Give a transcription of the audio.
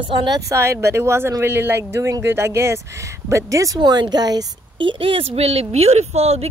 On that side, but it wasn't really like doing good, I guess. But this one, guys, it is really beautiful.